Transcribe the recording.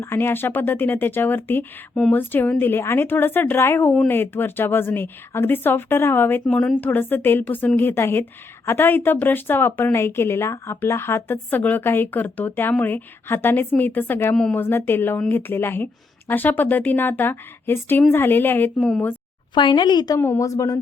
आणि अशा पद्धतीनं त्याच्यावरती मोमोज ठेवून दिले आणि थोडंसं ड्राय होऊ नयेत वरच्या बाजूने, अगदी सॉफ्ट राहावेत म्हणून थोडंसं तेल पुसून घेत आहेत. आता इथं ब्रशचा वापर नाही केलेला, आपला हातच सगळं काही करतो, त्यामुळे हातानेच मी इथं सगळ्या मोमोजना तेल लावून घेतलेलं आहे. अशा पद्धतीनं आता हे स्टीम झालेले आहेत मोमोज. फायनली इथं मोमोज बनवून.